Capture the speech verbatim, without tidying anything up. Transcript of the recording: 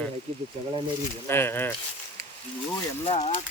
ಹಾಕಿದ್ದು ಚಗಳನೇ ರೀ ಇದೆಲ್ಲ. ಹಾಂ ಹಾಂ. ಇವು ಎಲ್ಲ.